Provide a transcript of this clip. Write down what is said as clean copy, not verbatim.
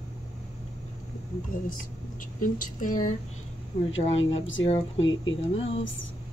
The syringe into there. We're drawing up 0.8 mLs.